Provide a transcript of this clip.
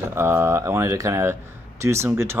I wanted to kind of do some guitar.